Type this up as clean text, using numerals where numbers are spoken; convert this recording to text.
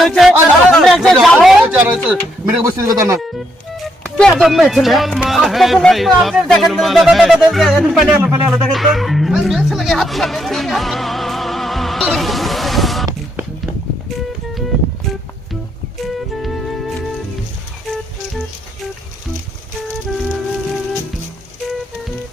হয়েছে, আমরা এক জায়গায় যাবো। মেয়েটাকে বসতে দিবে তা না। বেয়াদব মেয়ে ছেলে। আজকে তো লোক তো আপনি দেখেন তো, দাদা, দাদা, দাদা, দাদা, পালিয়ে গেল, পালিয়ে গেল, দেখেন তো। মেয়ে ছেলেকে হাত।